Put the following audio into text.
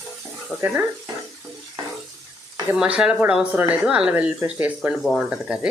ఓకేనా? ఇక మసాలా పొడి అవసరం లేదు, అల్లం వెల్లుల్లి పేస్ట్ వేసుకోండి, బాగుంటుంది కర్రీ.